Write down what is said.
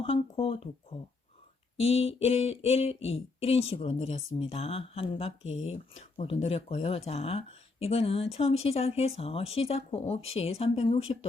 한 코, 두 코, 2, 1, 1, 2 이런 식으로 늘렸습니다. 한 바퀴 모두 늘렸고요. 자, 이거는 처음 시작해서 시작코 없이 360도.